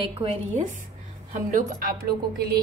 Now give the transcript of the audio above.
Aquarius, हम लोग आप लोगों के लिए।